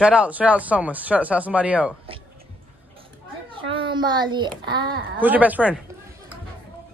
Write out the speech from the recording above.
Shout out someone. Shout somebody out. Somebody out. Who's your best friend?